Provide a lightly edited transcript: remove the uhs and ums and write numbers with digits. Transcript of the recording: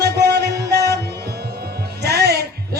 Govinda Jai.